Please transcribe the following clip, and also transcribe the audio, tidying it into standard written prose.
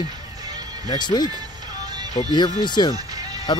Next week. Hope to hear from you soon.